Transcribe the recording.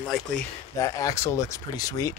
Likely that axle looks pretty sweet.